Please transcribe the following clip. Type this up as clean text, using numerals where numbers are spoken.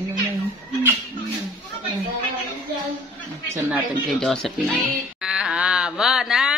Saan natin kay Joseph na. Ah, ba na?